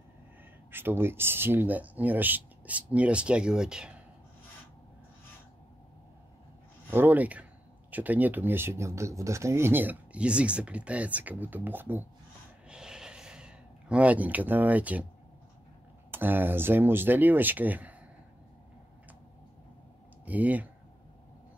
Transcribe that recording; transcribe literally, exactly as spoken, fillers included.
Чтобы сильно не, рас... не растягивать ролик. Что-то нет у меня сегодня вдохновения. Язык заплетается, как будто бухнул. Ладненько, давайте э, займусь доливочкой. И